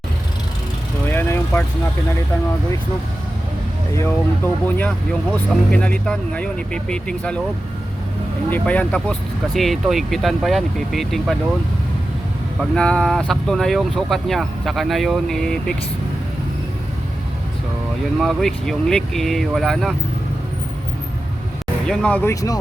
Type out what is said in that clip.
So yan na yung parts na pinalitan, mga gawiks, no. Yung tubo niya, yung hose ang pinalitan. Ngayon ipipiting sa loob. Hindi pa yan tapos kasi ito higpitan pa yan, ipipiting pa doon. Pag nasakto na yung sukat niya, saka na yun i-fix. So yun, mga gawiks, yung leak eh, wala na. So, yun, mga gawiks, no.